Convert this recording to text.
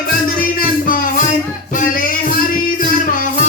બદ્રીનાથમાં હોય, ભલે હરિદ્વારમાં.